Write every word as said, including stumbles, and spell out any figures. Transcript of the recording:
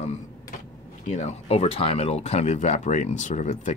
Um, you know, over time it'll kind of evaporate and sort of it thick.